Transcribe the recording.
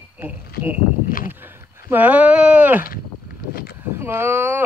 มา มา